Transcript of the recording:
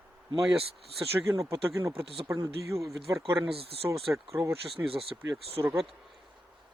Має сечогінну, потогінну, протизапальну дію. Відвар кореня застосовувався як кровоочисний засіб, як сурогат.